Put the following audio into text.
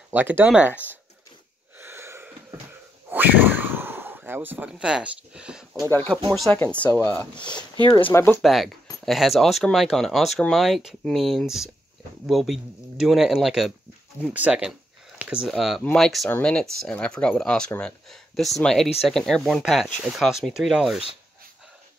Like a dumbass. Whew. That was fucking fast. Only got a couple more seconds, so here is my book bag. It has Oscar Mike on it. Oscar Mike means we'll be doing it in like a second, because mics are minutes, and I forgot what Oscar meant. This is my 82nd Airborne patch. It cost me $3.